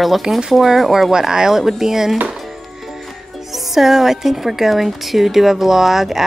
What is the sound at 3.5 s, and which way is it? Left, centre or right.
Speech, centre.